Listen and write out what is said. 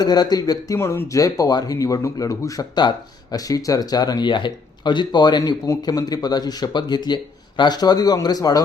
घरातील व्यक्ती म्हणून जय पवार ही निवडणूक लढवू शकतात, अशी चर्चा रंगली आहे. अजित पवार यांनी उपमुख्यमंत्री पदाची शपथ घेतली आहे. राष्ट्रवादी काँग्रेस वाढवण्यात.